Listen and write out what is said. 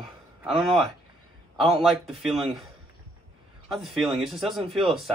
I don't know. I don't like the feeling. Not the feeling. It just doesn't feel